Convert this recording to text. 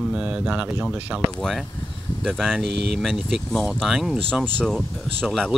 Dans la région de Charlevoix, devant les magnifiques montagnes. Nous sommes sur la route.